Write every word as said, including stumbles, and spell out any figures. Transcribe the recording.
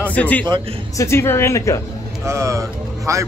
Sativa, sativa or indica? Uh, hybrid.